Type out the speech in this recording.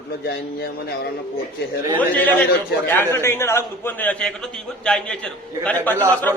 Join చేయమని ఎవరన్నా post చేశారు? ఫోన్ చేయలేదండి. యాక్సిడెంట్ అయిందని అలా ఉండిపోయింది. చీకట్లో తీసి జాయిన్ చేశారు. కానీ ప్రతి ఒక్కరు.